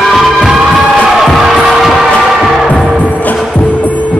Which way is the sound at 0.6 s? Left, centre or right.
Centre.